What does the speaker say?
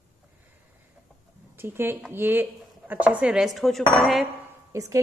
ठीक है, ये अच्छे से रेस्ट हो चुका है। इसके